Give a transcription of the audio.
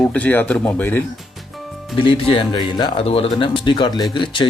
Root ചെയ്യാത്തൊരു മൊബൈലിൽ delete ചെയ്യാൻ കഴിയില്ല. അതുപോലെ തന്നെ SD കാർഡിലേക്ക്.